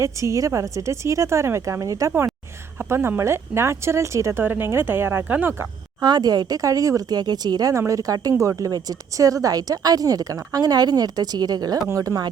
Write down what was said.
ചീര പറിച്ചിട്ട് ചീരത്തോരൻ വെക്കാൻ വേണ്ടിയിട്ടാണ് പോണത്. അപ്പം നമ്മൾ നാച്ചുറൽ ചീരത്തോരൻ എങ്ങനെ തയ്യാറാക്കാൻ നോക്കാം. ആദ്യമായിട്ട് കഴുകി വൃത്തിയാക്കിയ ചീര നമ്മളൊരു കട്ടിംഗ് ബോർഡിൽ വെച്ചിട്ട് ചെറുതായിട്ട് അരിഞ്ഞെടുക്കണം. അങ്ങനെ അരിഞ്ഞെടുത്ത ചീരകൾ അങ്ങോട്ട് മാറ്റി.